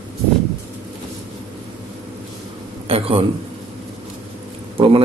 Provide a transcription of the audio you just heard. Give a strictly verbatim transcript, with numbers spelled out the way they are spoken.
এখন প্রমাণের।